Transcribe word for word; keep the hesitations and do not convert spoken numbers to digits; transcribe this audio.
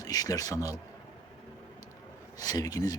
işler sanal, sevginiz.